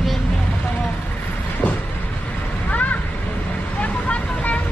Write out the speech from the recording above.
Ah!